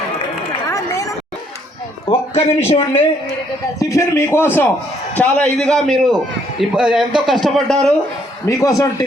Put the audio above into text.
ఒక్క నిమిషం అండి. టిఫిన్ మీకోసం చాలా ఇదిగా మీరు ఎంతో కష్టపడ్డారు, మీకోసం.